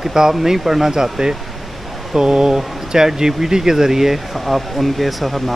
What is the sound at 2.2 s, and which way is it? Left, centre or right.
Speech, right.